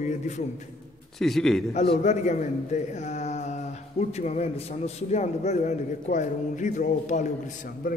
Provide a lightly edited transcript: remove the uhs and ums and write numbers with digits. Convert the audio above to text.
Di fronte. Sì, si vede. Allora, praticamente, ultimamente stanno studiando praticamente che qua era un ritrovo paleocristiano.